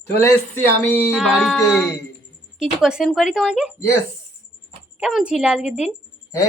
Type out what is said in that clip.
চলে এসেছি আমি বাড়িতে। কিছু কোশ্চেন করি তোমাকে? ইয়েস। কেমন ছিল আজকের দিন?